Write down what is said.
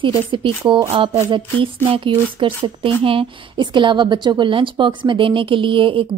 Recipe को आप as a tea snack use कर सकते हैं। इसके अलावा बच्चों को लंच बॉक्स में देने के लिए एक।